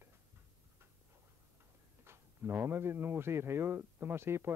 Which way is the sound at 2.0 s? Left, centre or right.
Right.